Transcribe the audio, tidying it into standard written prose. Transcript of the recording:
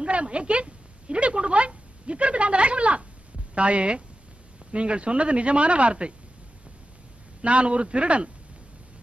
பெண்களை மயக்கி திருடி கொண்டு போய் விற்கிறதுக்கு அந்த வேஷம் இல்ல. தாயே, நீங்கள் சொன்னது நிஜமான வார்த்தை. நான் ஒரு திருடன்.